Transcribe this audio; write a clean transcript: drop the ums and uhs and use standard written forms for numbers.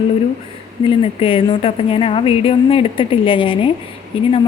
ഇതിൽ നിൽക്കുകയായിരുന്നു കേട്ടോ. അപ്പോൾ ഞാൻ ആ വീഡിയോ ഒന്നും എടുത്തിട്ടില്ല. ഞാൻ ഇനി നമ്മൾ.